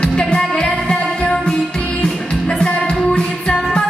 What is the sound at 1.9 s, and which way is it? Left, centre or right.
Music, centre.